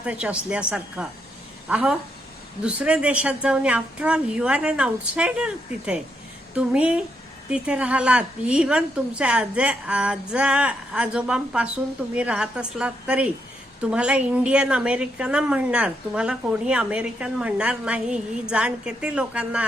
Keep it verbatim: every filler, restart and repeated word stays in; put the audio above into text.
असल्यासारखं. अहो, दुसऱ्या देशात जाऊन, after all you are an outsider. तिथे तुम्ही तिथे राहिलात, इवन तुमचे आजे आजा आजोबांपासून तुम्ही राहत असलात तरी तुम्हाला इंडियन अमेरिकन म्हणणार, तुम्हाला कोणी अमेरिकन म्हणणार नाही. ही जाण किती लोकांना.